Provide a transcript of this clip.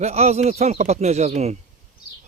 Ve ağzını tam kapatmayacağız bunun.